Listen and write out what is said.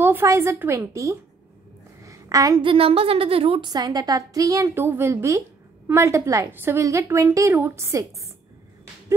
4 5 is a 20, and the numbers under the root sign that are 3 and 2 will be multiplied. So we'll get 20 root 6.